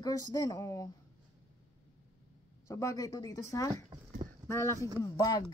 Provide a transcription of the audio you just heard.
Girls din, oh. So, bagay ito dito sa malalaki kong bag.